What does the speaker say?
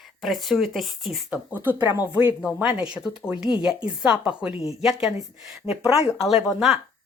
Працюєте з тістом. Отут прямо видно в мене, що тут олія і запах олії. Як я не праю, але вона.